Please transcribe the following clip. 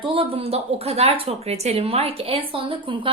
Dolabımda o kadar çok reçelim var ki en sonunda kumquat.